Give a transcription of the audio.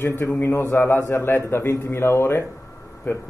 Sorgente luminosa laser LED da 20.000 ore, per